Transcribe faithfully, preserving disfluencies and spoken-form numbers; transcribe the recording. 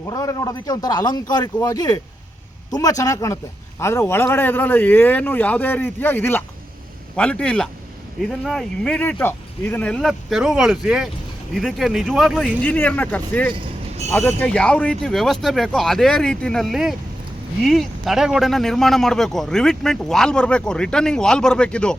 ಹೊರಗಡೆ ನೋಡೋದಕ್ಕೆ ಒಂಥರ ಅಲಂಕಾರಿಕವಾಗಿ ತುಂಬ ಚೆನ್ನಾಗಿ ಕಾಣುತ್ತೆ. ಆದರೆ ಒಳಗಡೆ ಇದರಲ್ಲಿ ಏನು ಯಾವುದೇ ರೀತಿಯ ಇದಿಲ್ಲ, ಕ್ವಾಲಿಟಿ ಇಲ್ಲ. ಇದನ್ನು ಇಮ್ಮಿಡಿಯೇಟು ಇದನ್ನೆಲ್ಲ ತೆರವುಗೊಳಿಸಿ, ಇದಕ್ಕೆ ನಿಜವಾಗ್ಲೂ ಇಂಜಿನಿಯರ್ನ ಕರೆಸಿ, ಅದಕ್ಕೆ ಯಾವ ರೀತಿ ವ್ಯವಸ್ಥೆ ಬೇಕೋ ಅದೇ ರೀತಿಯಲ್ಲಿ ಈ ತಡೆಗೋಡೆನ ನಿರ್ಮಾಣ ಮಾಡಬೇಕು. ರಿವಿಟ್ಮೆಂಟ್ ವಾಲ್ ಬರಬೇಕು, ರಿಟರ್ನಿಂಗ್ ವಾಲ್ ಬರಬೇಕಿದು.